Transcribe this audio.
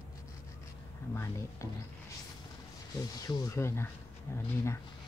ประมาณนี้นะ ช่วยชู่ช่วยนะอันนี้นะ